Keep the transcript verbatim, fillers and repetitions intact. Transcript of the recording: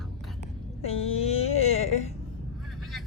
นี่